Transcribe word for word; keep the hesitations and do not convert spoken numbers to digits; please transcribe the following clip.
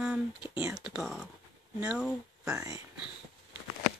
Get me out the ball. No? Fine.